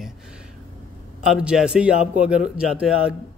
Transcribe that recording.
अब जैसे ही आपको अगर जाते हैं।